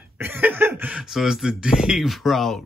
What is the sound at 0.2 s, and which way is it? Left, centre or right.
Speech, centre.